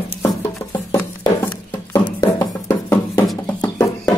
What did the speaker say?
(no speech)